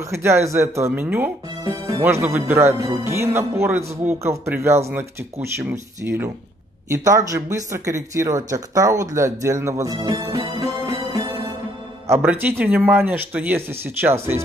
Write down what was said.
Выходя из этого меню, можно выбирать другие наборы звуков, привязанных к текущему стилю, и также быстро корректировать октаву для отдельного звука. Обратите внимание, что если сейчас я